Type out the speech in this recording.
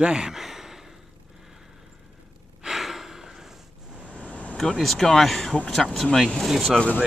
Damn. Got this guy hooked up to me. He lives over there.